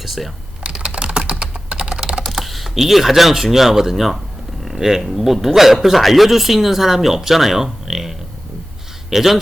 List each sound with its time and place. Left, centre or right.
0.0 s speech: centre
0.7 s typing: right
2.2 s typing: centre
2.6 s speech: centre